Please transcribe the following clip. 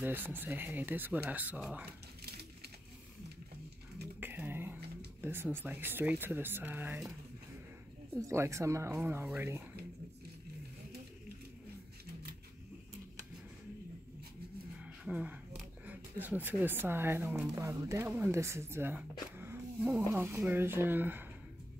This and say, hey, this is what I saw. Okay, this one's like straight to the side. It's like something I own already. This one's to the side. I won't bother with that one. This is the Mohawk version.